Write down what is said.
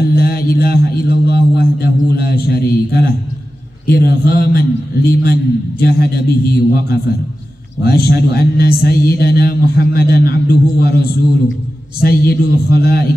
La ilaha illallah wahdahu la syarikalah irghaman liman jahada bihi wa kafar. Wa asyhadu anna sayyidana Muhammadan abduhu wa rasuluh sayyidul khalaiq.